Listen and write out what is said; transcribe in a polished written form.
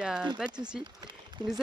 Pas de souci. Il nous